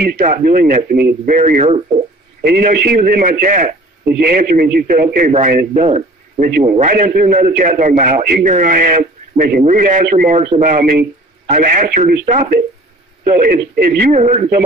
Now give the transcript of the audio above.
Stop doing that to me. It's very hurtful. And, you know, she was in my chat, and she answered me, and she said, okay, Brian, it's done. And then she went right into another chat talking about how ignorant I am, making rude-ass remarks about me. I've asked her to stop it. So if you were hurting somebody,